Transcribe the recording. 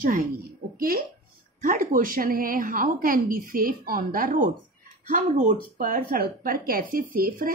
चाहिए। Okay, third question है how can be safe on the roads. हम roads पर, सड़क पर कैसे सेफ रह